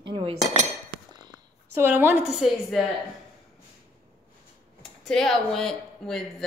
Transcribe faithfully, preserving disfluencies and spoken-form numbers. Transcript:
Anyways, so what I wanted to say is that today I went with.